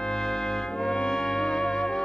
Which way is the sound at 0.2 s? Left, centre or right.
Centre.